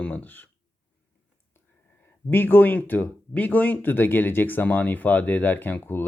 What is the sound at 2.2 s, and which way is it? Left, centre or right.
Speech, left.